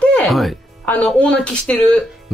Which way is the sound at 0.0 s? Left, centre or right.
Centre.